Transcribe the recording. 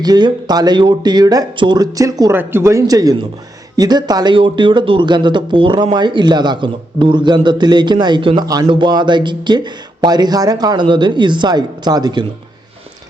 തലയോട്ടിയുടെ ചൊറിച്ചിൽ കുറയ്ക്കുകയും ചെയ്യുന്നു. ഇത് തലയോട്ടിയുടെ ദുർഗന്ധത്തെ പൂർണ്ണമായും ഇല്ലാതാക്കുന്നു. ദുർഗന്ധത്തിലേക്ക് നയിക്കുന്ന അണുബാധയ്ക്ക് പരിഹാരം കാണുന്നതിന് ഇത് സാധിക്കുന്നു.